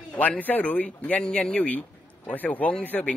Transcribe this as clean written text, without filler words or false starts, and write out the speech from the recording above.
万事如意，年年有余。我是黄世平。